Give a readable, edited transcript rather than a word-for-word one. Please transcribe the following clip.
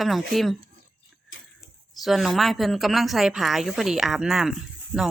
กับน้องพิมพ์ ส่วนน้องไม้เพิ่นกำลังใส่ผ้าอยู่พอดีอาบน้ำน้อง